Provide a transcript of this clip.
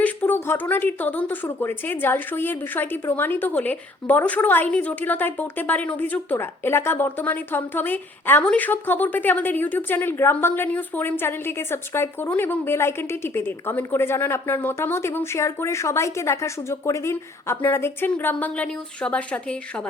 পুরো ঘটনাটির তদন্ত শুরু করেছে। জাল সইয়ের বিষয়টি প্রমাণিত হলে বড়সড় আইনি জটিলতায় পড়তে পারেন অভিযুক্তরা। এলাকা বর্তমানে থমথমে। এমনই সব খবর পেতে আমাদের YouTube channel Gram Bangla news forum চ্যানেলটিকে সাবস্ক্রাইব করুন এবং বেল আইকনটি টিপে দিন। কমেন্ট করে জানান আপনার মতামত এবং শেয়ার করে সবাইকে দেখার সুযোগ করে দিন। আপনারা দেখছেন গ্রাম বাংলা নিউজ, সবার সাথে সবার।